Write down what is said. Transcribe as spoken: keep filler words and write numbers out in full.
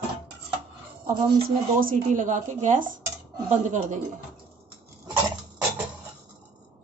अब हम इसमें दो सीटी लगा के गैस बंद कर देंगे।